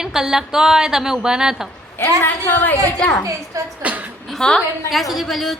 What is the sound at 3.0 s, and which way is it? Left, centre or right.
Speech, centre.